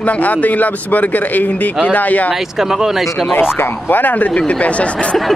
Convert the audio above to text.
Ng ating Loves Burger ay hindi kinaya. Na-scam ako, na-scam ako. Na-scam. 150 pesos.